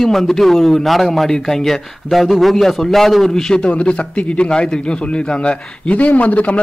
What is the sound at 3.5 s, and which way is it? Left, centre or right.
A man's voice, left.